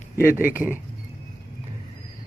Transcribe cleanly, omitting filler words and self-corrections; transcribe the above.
ये देखें।